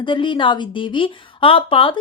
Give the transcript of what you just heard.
ದಲ್ಲಿ ನಾವಿದ್ದೇವೆ. ಆ ಪಾದ.